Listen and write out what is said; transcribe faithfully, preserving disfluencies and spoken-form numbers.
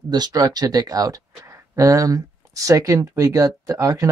the structure deck out. Um, second, we got the Arcanite.